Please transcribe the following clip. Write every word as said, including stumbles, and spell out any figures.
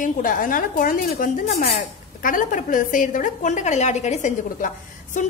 கூட. அதனால குழந்தைங்களுக்கு வந்து நம்ம கடலைப்பருப்புல செய்யறதை விட கொண்ட கடலை அடிக்கடி செஞ்சு கொடுக்கலாம். சுண்டல்.